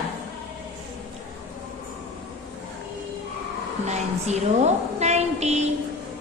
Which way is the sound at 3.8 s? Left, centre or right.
Right.